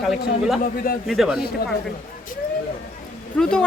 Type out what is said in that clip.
কালেকশনগুলো নিতে পারবেন। নিতে পারবেন। দ্রুত।